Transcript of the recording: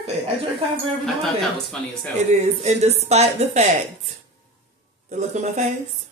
I drink coffee every morning. I thought that was funny as hell. It is. And despite the fact, the look on my face.